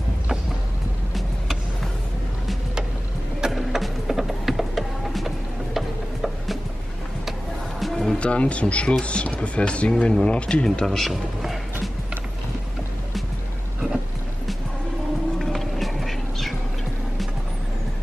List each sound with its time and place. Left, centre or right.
3.3 s music: centre
7.8 s music: centre
8.2 s speech: left
11.0 s music: centre
15.3 s music: centre